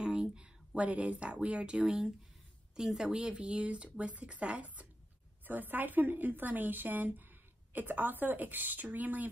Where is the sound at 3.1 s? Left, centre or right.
Right.